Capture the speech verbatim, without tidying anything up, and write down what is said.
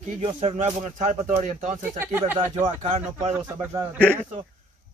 Aquí yo soy nuevo en El Salvador y entonces aquí, ¿verdad? Yo acá no puedo saber nada de eso.